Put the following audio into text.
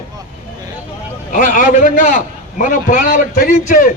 ఆ విధంగా మనం ప్రాణాలకు తెగించి.